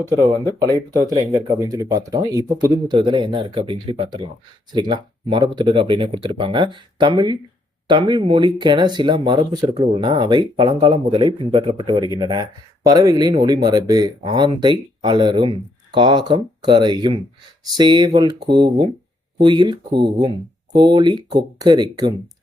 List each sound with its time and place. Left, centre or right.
0.0 s speech: centre